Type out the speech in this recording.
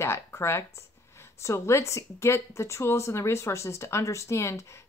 That, correct? So let's get the tools and the resources to understand.